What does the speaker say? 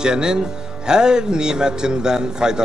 Her nimetinden faydalanın.